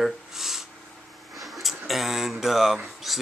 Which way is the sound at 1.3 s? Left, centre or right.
Centre.